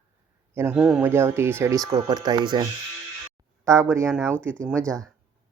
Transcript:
એને શું મજા આવતી હશે ડિસ્કો કરતા હશે. ટાબરિયાને આવતી હતી મજા.